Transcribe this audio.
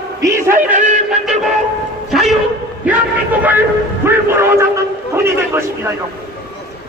미사일을 만들고 자유 대한민국을 불구로 잡는 돈이 된 것입니다, 여러분.